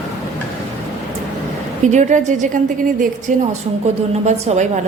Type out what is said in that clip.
ভিডিওটা যে যেখান থেকে নিয়ে দেখছেন অসংখ্য ধন্যবাদ। সবাই ভালো।